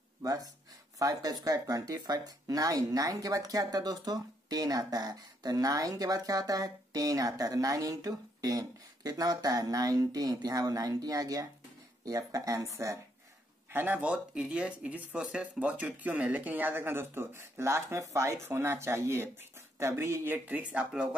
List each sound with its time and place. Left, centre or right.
0.2 s speech: right
13.7 s speech: right
20.3 s speech: right